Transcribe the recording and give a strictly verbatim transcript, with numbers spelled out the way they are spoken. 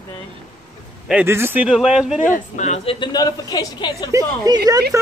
Hey, did you see the last video? Yes, Miles. The notification came to the phone.